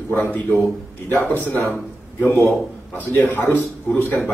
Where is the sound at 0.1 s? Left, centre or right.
Left.